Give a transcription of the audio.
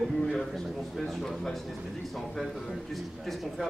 Nous, les réflexions qu'on se fait sur le travail synesthésique, c'est en fait qu'est-ce qu'on fait.